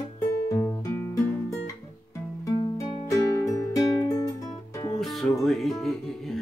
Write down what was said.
Puso'y.